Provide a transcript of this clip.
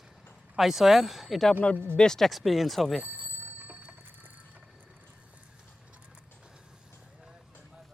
I swear এটা আপনার best experience হবে।